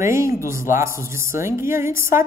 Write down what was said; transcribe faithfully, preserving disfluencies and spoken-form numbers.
Além dos laços de sangue, e a gente sabe.